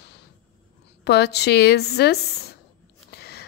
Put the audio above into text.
Purchases.